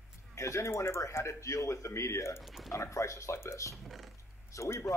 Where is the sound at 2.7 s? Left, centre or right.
Left.